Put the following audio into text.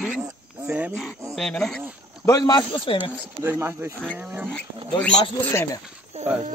Fêmea. Fêmea, né? Dois machos, duas fêmeas. Dois machos, duas fêmeas. Dois machos, duas fêmeas.